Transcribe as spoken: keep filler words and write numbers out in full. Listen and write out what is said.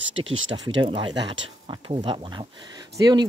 Sticky stuff, we don't like that. I pulled that one out. It's the only